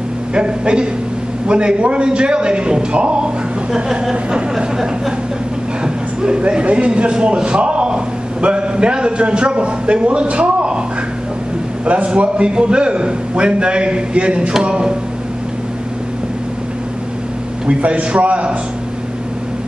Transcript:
Okay? When they weren't in jail, they didn't want to talk. They didn't just want to talk, but now that they're in trouble, they want to talk. But that's what people do when they get in trouble. We face trials.